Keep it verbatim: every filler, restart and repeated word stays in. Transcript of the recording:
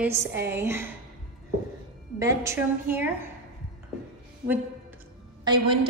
There's a bedroom here with a window.